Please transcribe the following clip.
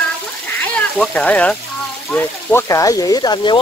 Quốc Khải á. Quốc Khải hả? Về Quốc Khải về ít anh nha.